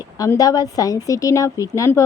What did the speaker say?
Ahmedabad science સિટીના વિજ્ઞાન ભવન.